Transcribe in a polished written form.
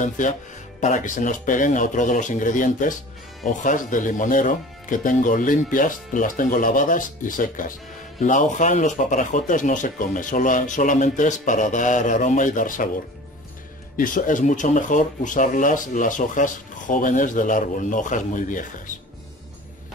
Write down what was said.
Para que se nos peguen a otro de los ingredientes, hojas de limonero que tengo limpias, las tengo lavadas y secas. La hoja en los paparajotes no se come, solamente es para dar aroma y dar sabor. Y es mucho mejor usar las hojas jóvenes del árbol, no hojas muy viejas.